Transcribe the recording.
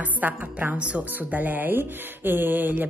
A pranzo su da lei e gli